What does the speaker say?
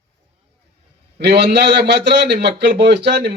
ನೀವು ಒಂದಾದಾಗ ಮಾತ್ರ ನಿಮ್ಮ ಮಕ್ಕಳ ಭವಿಷ್ಯ, ನಿಮ್ಮ.